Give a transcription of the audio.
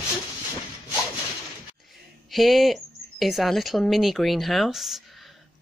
Here is our little mini greenhouse.